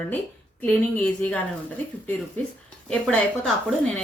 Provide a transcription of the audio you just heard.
Cleaning ఈజీగానే ఉంటుంది. 50 rupees. ఎప్పుడు అయిపోతే అప్పుడు నేను.